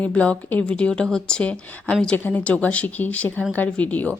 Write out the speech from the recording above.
Blog. এই ভিডিওটা হচ্ছে আমি যেখানে যোগা শিখি সেখানকার ভিডিও।